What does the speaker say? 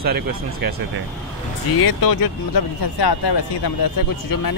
सारे क्वेश्चंस कैसे थे? जीए तो जो मतलब जैसे आता है वैसे ही था, मतलब ऐसे कुछ जो मैंने।